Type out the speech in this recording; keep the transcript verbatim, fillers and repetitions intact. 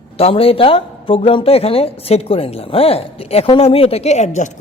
তো আমরা এটা প্রোগ্রামটা এখানে সেট করে নিলাম। হ্যাঁ, তো এখন আমি এটাকে অ্যাডজাস্ট।